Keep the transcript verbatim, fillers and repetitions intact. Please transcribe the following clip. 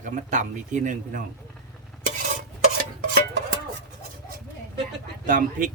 ก็มาตำอีกทีหนึ่งพี่น้อง ตำพริก